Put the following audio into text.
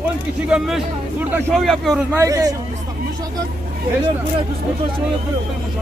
10 kişi gömmüş. Burada şov yapıyoruz. Mayke. Beyler buraya biz burada şov yapıyoruz.